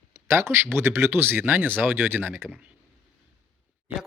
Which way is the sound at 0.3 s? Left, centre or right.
Right.